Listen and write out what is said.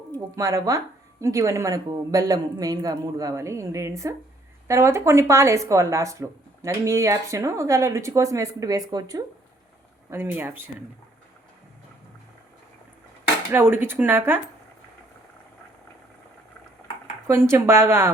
ఉప్మా రవ్వ, ఇంక ఇవన్నీ మనకు బెల్లము మెయిన్గా మూడు కావాలి ఇంగ్రీడియంట్స్. తర్వాత కొన్ని పాలు వేసుకోవాలి లాస్ట్లో, అది మీ ఆప్షను. ఒకవేళ రుచి కోసం వేసుకుంటే వేసుకోవచ్చు, అది మీ ఆప్షన్ అండి. ఇలా ఉడికించుకున్నాక కొంచెం బాగా.